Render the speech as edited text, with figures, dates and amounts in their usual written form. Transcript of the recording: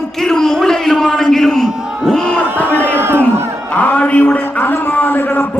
മുക്കിലും മൂലയിലുമാണെങ്കിലും ഉമ്മത്തവിടെ എത്തും. ആഴിയുടെ അലമാലകളെ.